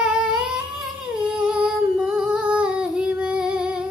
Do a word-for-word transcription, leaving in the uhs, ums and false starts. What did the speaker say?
माही वे।